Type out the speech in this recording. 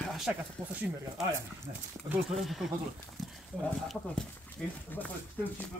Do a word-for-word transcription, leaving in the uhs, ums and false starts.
Așa, ca să pot să și merg. Aia. Acolo, acolo, acolo, acolo. Acolo. Acolo. Stâng și.